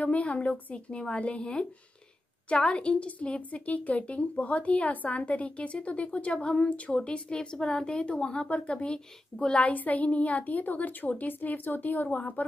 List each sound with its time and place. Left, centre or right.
0.0 s a woman's voice: left